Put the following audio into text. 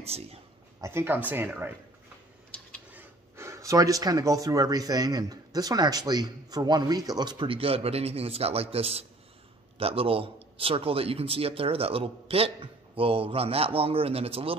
I think I'm saying it right. So I just kind of go through everything, and this one actually, for 1 week, it looks pretty good, but anything that's got like this, that little circle that you can see up there, that little pit, will run that longer, and then it's a little